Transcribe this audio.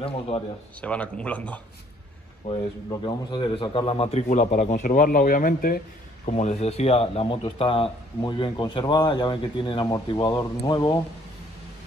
Tenemos varias. Se van acumulando. Pues lo que vamos a hacer es sacar la matrícula para conservarla, obviamente. Como les decía, la moto está muy bien conservada. Ya ven que tiene el amortiguador nuevo.